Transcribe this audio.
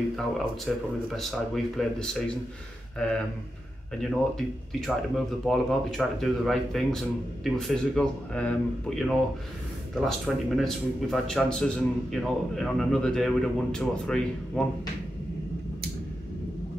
I would say probably the best side we've played this season. And you know, they tried to move the ball about, they tried to do the right things, and they were physical. But you know, the last 20 minutes we've had chances, and you know, on another day we'd have won 2 or 3-1.